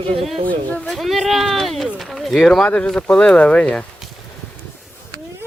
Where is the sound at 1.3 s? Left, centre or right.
Centre.